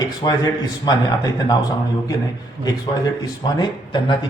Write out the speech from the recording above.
XYZ इस्माने, आता इथे नाव सांगणं योग्य नाही, XYZ इस्माने त्यांना ती.